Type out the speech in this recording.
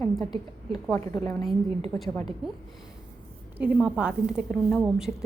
10:30, 10:45 అయింది ఇంటికి వచ్చేపాటికి. ఇది మా పాతింటి దగ్గర ఉన్న ఓంశక్తి.